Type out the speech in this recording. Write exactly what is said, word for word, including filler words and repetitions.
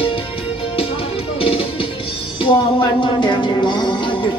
我们俩。